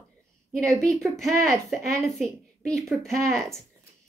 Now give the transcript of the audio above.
You know, be prepared for anything. Be prepared.